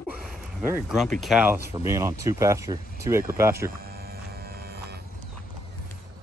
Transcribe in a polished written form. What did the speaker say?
Very grumpy cows for being on 2 acre pasture.